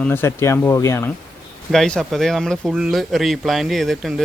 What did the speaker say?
ഒന്ന് സെറ്റ് ചെയ്യാൻ പോവുകയാണ് ഗൈസ്. അപ്പോഴത്തേ നമ്മൾ ഫുള്ള് റീപ്ലാന്റ് ചെയ്തിട്ടുണ്ട്.